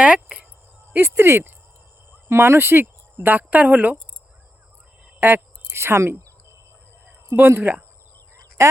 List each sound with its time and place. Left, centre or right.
0.0 s cricket: centre
0.9 s speech: right
5.2 s speech: right
7.3 s speech: right